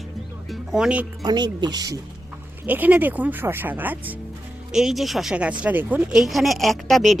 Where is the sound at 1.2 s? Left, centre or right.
Centre.